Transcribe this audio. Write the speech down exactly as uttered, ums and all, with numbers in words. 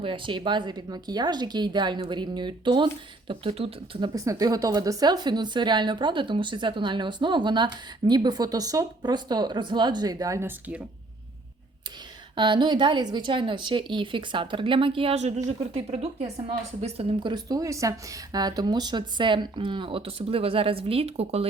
А ще й бази під макіяж, які ідеально вирівнюють тон. Тобто тут, тут написано: "Ти готова до селфі". Ну, це реально правда, тому що ця тональна основа, вона ніби фотошоп, просто розгладжує ідеально шкіру. Ну і далі, звичайно, ще і фіксатор для макіяжу. Дуже крутий продукт, я сама особисто ним користуюся, тому що це, от особливо зараз влітку, коли